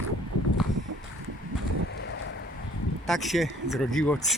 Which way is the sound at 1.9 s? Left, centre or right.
Left.